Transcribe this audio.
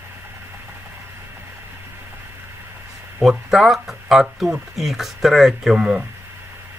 Отак, а тут х третьому.